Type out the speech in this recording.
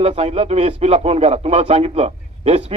सांगितलं, तुम्ही SP ला फोन करा. तुम्हाला सांगितलं SP.